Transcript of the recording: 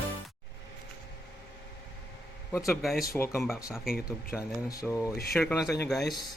What's up guys? Welcome back sa aking YouTube channel. So, i-share ko lang sa inyo guys.